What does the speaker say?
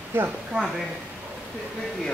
Yo, come on, baby. Good deal.